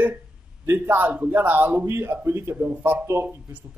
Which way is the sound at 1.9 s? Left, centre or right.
Right.